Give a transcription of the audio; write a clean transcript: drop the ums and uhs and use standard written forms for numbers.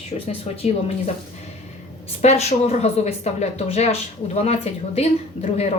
Щось не схотіло мені з першого разу виставляти, то вже аж у 12 годин другий раз.